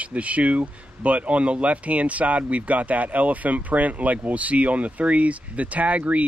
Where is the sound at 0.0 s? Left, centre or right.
Right.